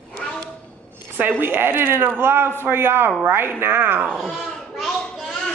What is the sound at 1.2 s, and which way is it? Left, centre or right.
Speech, right.